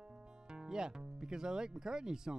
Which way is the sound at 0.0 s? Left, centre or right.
Centre.